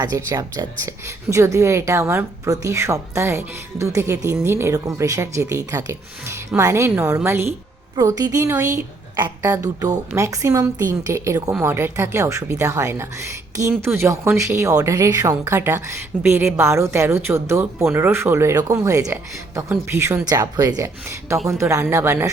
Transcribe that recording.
কাজের চাপ যাচ্ছে। যদিও এটা আমার প্রতি সপ্তাহে 2 থেকে 3 দিন এরকম প্রেশার যেতেই থাকে। মানে নর্মালি প্রতিদিন ওই একটা দুটো ম্যাক্সিমাম তিনটে এরকম অর্ডার থাকলে অসুবিধা হয় না, কিন্তু যখন সেই অর্ডারের সংখ্যাটা বেড়ে 12, 13, 14, 15, 16 এরকম হয়ে যায়, তখন ভীষণ চাপ হয়ে যায়। তখন তো রান্না বান্না।